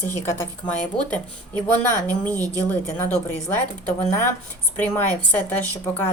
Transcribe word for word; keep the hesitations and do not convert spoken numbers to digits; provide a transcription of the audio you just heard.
Психіка так, як має бути, і вона не вміє ділити на добре і зле, тобто вона сприймає все те, що показує.